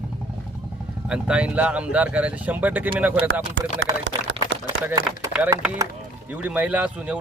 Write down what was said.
आणि ताईंना आमदार करायचं 100% मीना खोऱ्याचा आपण प्रयत्न करायचा आहे आणि सगळ्यांनी, कारण की एवढी महिला असून एवढं.